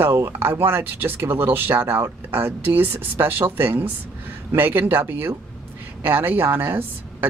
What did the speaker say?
So I wanted to just give a little shout out. Dee's Special Things, Megan W., Anna Yanez,